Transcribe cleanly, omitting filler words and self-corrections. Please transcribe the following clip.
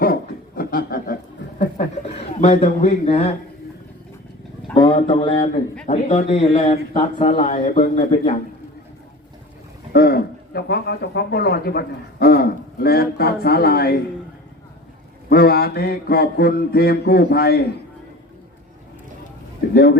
ไม่ต้องวิ่งนะฮะ บอต้องแลนอันตอนนี้แลนตัดสาลายให้เบิ่งในเป็นอย่าง เออ เจ้าของเอาเจ้าของบ่รอดอยู่บัดน่ะ เออแลนตัดสาลาย เมื่อวานนี้ขอบคุณทีมกู้ภัย เดี๋ยว